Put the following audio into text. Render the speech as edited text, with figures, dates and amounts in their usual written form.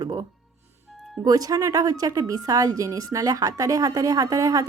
গোছানোটা হচ্ছে একটা বিশাল জিনিস, নাহলে হাতারে হাতারে হাতারে হাতারে।